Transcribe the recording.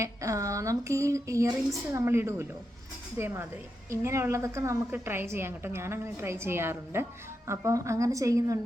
നമുക്ക് ഈ ഇയറിങ്സ് നമ്മൾ ഇടുമല്ലോ, ഇതേമാതിരി ഇങ്ങനെയുള്ളതൊക്കെ നമുക്ക് ട്രൈ ചെയ്യാം കേട്ടോ. ഞാനങ്ങനെ ട്രൈ ചെയ്യാറുണ്ട്. അപ്പം അങ്ങനെ ചെയ്യുന്നുണ്ട്.